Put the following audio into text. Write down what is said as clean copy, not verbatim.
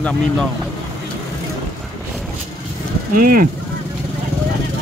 ដាក់មីម្ដង។